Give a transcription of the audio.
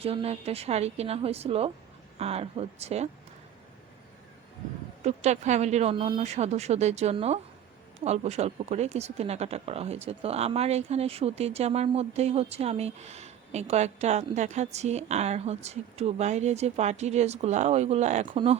জন্য একটা শাড়ি কেনা হয়েছিল, আর হচ্ছে টুকটাক ফ্যামিলির অন্য অন্য সদস্যদের জন্য অল্প স্বল্প করে কিছু কেনাকাটা করা হয়েছে। তো আমার এখানে সুতির জামার মধ্যেই হচ্ছে আমি কয়েকটা দেখাচ্ছি, আর হচ্ছে একটু বাইরে যে পার্টি ড্রেসগুলো ওইগুলো এখনও।